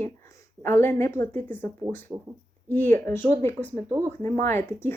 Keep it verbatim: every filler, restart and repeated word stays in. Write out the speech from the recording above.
але не платити за послугу. І жодний косметолог не має таких.